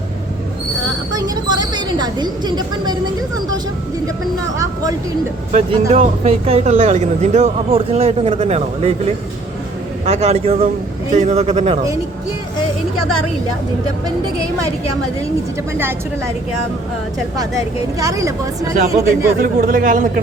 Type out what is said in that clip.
അപ്പൊ ഇങ്ങനെ കുറെ പേരുണ്ട്. അതിൽ ജിന്റപ്പൻ വരുന്നെങ്കിൽ സന്തോഷം. ജിന്റപ്പൻ ആ ക്വാളിറ്റി ഉണ്ട്. ഇപ്പൊ ജിന്റോ ഫേക്ക് ആയിട്ടല്ല കളിക്കുന്നത്. ജിന്റോ അപ്പൊ ഒറിജിനൽ ആയിട്ടും ഇങ്ങനെ തന്നെയാണോ ലൈഫിൽ? ആ കാണിക്കുന്നതും ചെയ്യുന്നതൊക്കെ തന്നെയാണോ? എനിക്കതറിയില്ല. ജിന്റപ്പന്റെ ഗെയിം ആയിരിക്കാം, അതിൽ ജിന്റപ്പൻ നാച്ചുറൽ ആയിരിക്കാം, ചിലപ്പോൾ അതായിരിക്കാം, എനിക്കറിയില്ല പേഴ്സണലി. പക്ഷെ അപ്പൊ ബിഗ് ബോസിൽ കൂടുതൽ കാലം നിൽക്കണം.